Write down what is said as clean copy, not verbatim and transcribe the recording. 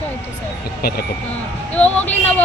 ಆಯಿತು ಸರ್. ಹಕ್ಕುಪತ್ರ ಕೊಟ್ಟು. ಹಾಂ, ಇವಾಗ ಹೋಗ್ಲಿ ನಾವು.